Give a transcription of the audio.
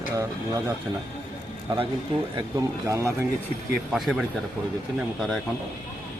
বোঝা যাচ্ছে না। তারা কিন্তু একদম জানলা ভেঙে ছিটকে পাশের বাড়ি তারা পড়ে গেছেন এবং তারা এখন।